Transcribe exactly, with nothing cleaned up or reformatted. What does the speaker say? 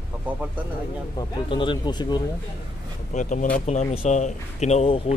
Papapalitan na rin yan. Papalitan na rin po siguro yan. Papakita muna po namin sa kinauukulan.